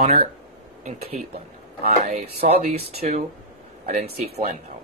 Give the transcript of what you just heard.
Connor and Caitlin. I saw these two. I didn't see Flynn, though.